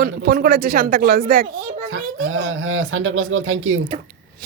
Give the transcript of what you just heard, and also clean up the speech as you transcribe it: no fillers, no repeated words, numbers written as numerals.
Phone করেছে Santa Claus, দেখ। হ্যাঁ, সান্টা ক্লজকে বল thank you.